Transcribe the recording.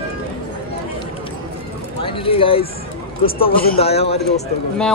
Finally guys कुछ तो पसंद आया हमारे दोस्तों को। मैं।